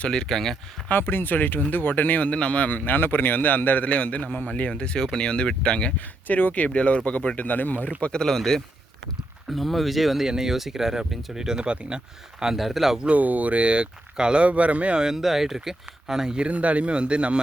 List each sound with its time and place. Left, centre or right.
0.0 s speech: centre
0.9 s speech: left
4.7 s speech: centre
6.2 s speech: left
8.0 s speech: centre
12.4 s speech: centre
13.0 s speech: right
15.0 s speech: centre
16.5 s speech: right